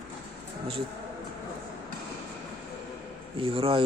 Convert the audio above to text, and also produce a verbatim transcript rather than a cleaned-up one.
Значит, играю.